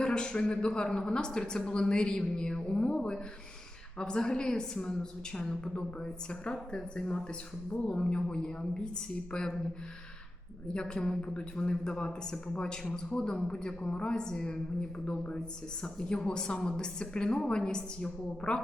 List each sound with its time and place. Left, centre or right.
0.0 s a woman's voice: centre
10.8 s a woman's voice: centre